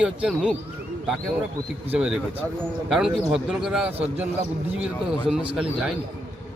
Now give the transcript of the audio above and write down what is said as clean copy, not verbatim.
হচ্ছেন মুখ, তাকে আমরা প্রতীক হিসেবে রেখেছি। কারণ কি, ভদ্রলোকেরা, সজ্জনরা, বুদ্ধিজীবীরা তো সন্দেশখালী যায়নি।